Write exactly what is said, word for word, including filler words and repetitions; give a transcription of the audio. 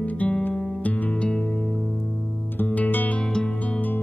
(no speech)